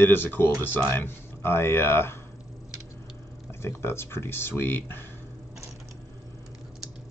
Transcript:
It is a cool design. I think that's pretty sweet.